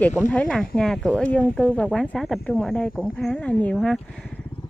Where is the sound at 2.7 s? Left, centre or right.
Centre.